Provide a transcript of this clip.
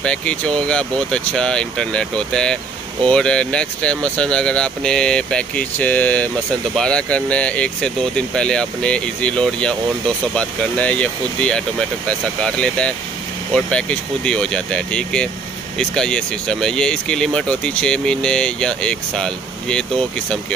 Package होगा, बहुत अच्छा इंटरनेट होता है। और नेक्स्ट टाइम मसलन अगर आपने पैकेज मसलन दोबारा करना है, 1 से 2 दिन पहले आपने इजी लोड या ऑन 200 बात करना है, ये खुद ही ऑटोमेटिक पैसा काट लेता है और पैकेज खुद ही हो जाता है, ठीक है। इसका ये सिस्टम है। ये इसकी लिमिट होती 6 महीने या 1 साल, ये दो किस्म के।